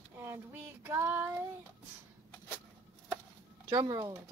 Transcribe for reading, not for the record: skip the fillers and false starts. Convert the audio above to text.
And we got... Drum roll.